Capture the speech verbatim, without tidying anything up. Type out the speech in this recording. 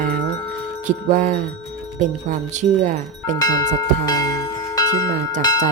แล้ว คิดว่าเป็นความเชื่อเป็นความศรัทธา ที่มาจากใจ